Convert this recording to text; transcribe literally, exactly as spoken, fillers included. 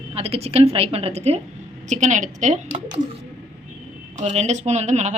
அதுக்கு chicken fry பண்ணுறதுக்கு சிக்கனை எடுத்துகிட்டு ஒரு ரெண்டு ஸ்பூன் வந்து மிளகாய்.